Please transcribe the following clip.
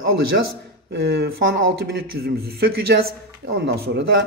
Alacağız. Fan 6300'ümüzü sökeceğiz. Ondan sonra da